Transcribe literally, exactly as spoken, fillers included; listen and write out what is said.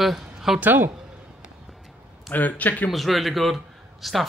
Hotel. Uh, check-in was really good. Staff.